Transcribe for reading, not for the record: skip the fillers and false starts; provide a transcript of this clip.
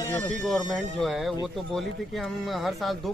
BJP government जो है वो तो बोली थी कि हम हर साल 2